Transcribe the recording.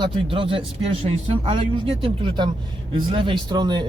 Na tej drodze z pierwszeństwem, ale już nie tym, którzy tam z lewej strony.